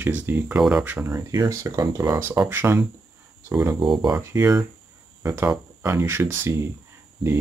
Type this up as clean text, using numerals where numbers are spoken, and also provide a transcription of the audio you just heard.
Which is the cloud option right here, second to last option. So we're going to go back here, the top, and you should see the